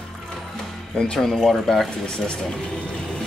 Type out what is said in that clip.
Then turn the water back to the system.